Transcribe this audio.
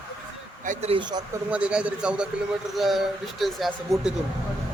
काहीतरी शॉर्टकटमध्ये काहीतरी 14 किलोमीटरचा डिस्टन्स आहे असं बोटीतून.